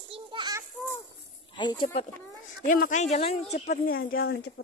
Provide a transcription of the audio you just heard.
Ayo cepet. Ya makanya jalan cepet nih, jalan cepet.